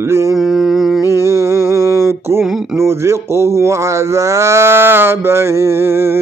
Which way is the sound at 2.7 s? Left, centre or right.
Right.